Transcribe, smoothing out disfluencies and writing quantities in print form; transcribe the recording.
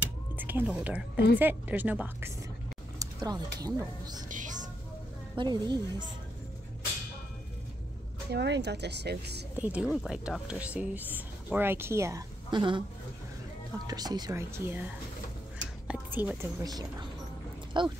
It's a candle holder. That's it. There's no box. Look at all the candles. Jeez. What are these? They were in Dr. Seuss. They do look like Dr. Seuss. Or IKEA. Dr. Seuss or IKEA. Let's see what's over here. Oh,